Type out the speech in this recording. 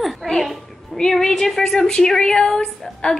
You're reaching for some Cheerios?